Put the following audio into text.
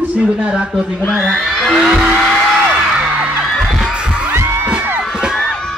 ชื่อก็น่ารักตัวจริงก็น่ารัก